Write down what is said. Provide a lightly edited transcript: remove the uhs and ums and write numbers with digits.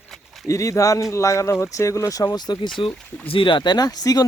ইরি ধান লাগানো হচ্ছে, এগুলো সমস্ত কিছু জিরা, তাই না? চিকন।